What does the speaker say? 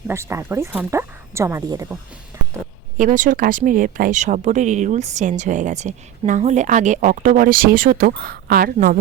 ব্যাস, তারপরেই ফর্মটা জমা দিয়ে দেবো। তো এবছর কাশ্মীরের প্রায় সব বোর্ডেরই রুলস চেঞ্জ হয়ে গেছে, না হলে আগে অক্টোবরে শেষ হতো আর নভেম্বর।